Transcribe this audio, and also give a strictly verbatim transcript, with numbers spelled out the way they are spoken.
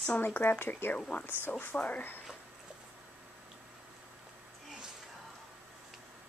She's only grabbed her ear once so far. There you go.